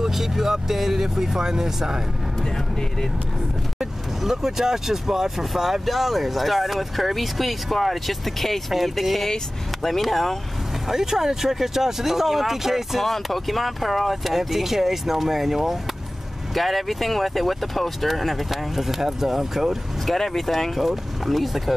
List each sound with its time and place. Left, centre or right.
0.0 s speech: centre
2.4 s speech: centre
4.2 s speech: centre
10.9 s speech: centre
13.0 s speech: centre
16.5 s speech: centre
20.1 s speech: centre